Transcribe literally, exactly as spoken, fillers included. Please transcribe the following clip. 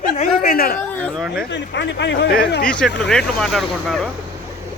చూడండి, టీ షర్ట్లు రేట్లు మాట్లాడుకుంటున్నారు.